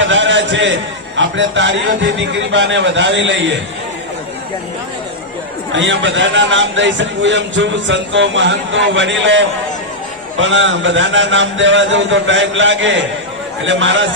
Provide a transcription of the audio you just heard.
વધાર્યા છે. આપણે તાળીઓથી દીકરી બાને વધાવી લઈએ. અહીંયા બધાના નામ દઈ શકું એમ છું, સંતો, મહંતો, વડીલો, પણ બધાના નામ દેવા જવું તો ટાઈમ લાગે, એટલે મારા.